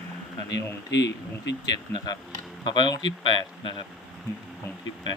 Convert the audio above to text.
อันนี้องค์ที่7นะครับ ต่อไปองค์ที่8นะครับ องค์ที่